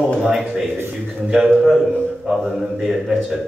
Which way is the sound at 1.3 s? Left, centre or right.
Centre.